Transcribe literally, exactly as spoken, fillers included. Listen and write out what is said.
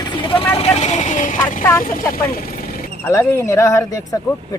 శిల్ప madam గారు, దీనికి correct answer చెప్పండి. అలాగే ఈ నిరాహార దీక్షకు.